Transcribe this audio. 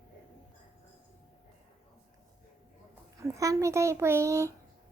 감사합니다, 이브이.